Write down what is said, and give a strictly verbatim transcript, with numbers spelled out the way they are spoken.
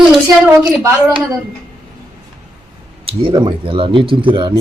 ಹುಷಾರು ಹೋಗಿರಿ ಬಾಳ್. ಏನಮ್ಮ ಇದೆಲ್ಲ? ನೀವು ತಿಂತೀರಾ?